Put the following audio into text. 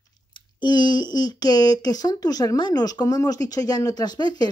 Y que son tus hermanos, como hemos dicho ya en otras veces.